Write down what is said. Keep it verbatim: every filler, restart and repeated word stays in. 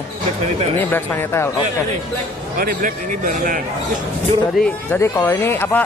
Black Spiny Tail. Ini black spiny tail. Oke. Ini. Oh, ini black, ini banana. Jadi jadi kalau ini apa?